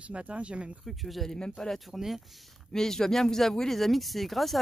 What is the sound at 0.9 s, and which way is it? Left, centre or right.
Speech, centre.